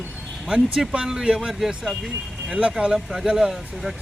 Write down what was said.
మంచి పనులు ఎవరు చేస్తే అవి ఎల్లకాలం ప్రజల సురక్ష.